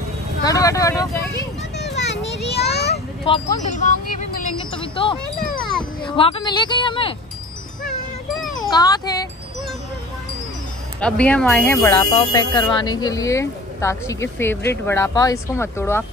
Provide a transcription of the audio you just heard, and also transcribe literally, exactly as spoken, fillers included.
बैठो बैठो बैठो। पॉपकॉर्न दिलवाऊंगी, भी मिलेंगे तभी तो। वहाँ पे मिले कहीं हमें? कहाँ थे? अभी हम आए हैं वड़ा पाव पैक करवाने के लिए, ताक्षी के फेवरेट वड़ा पाव। इसको मत तोड़ो आप।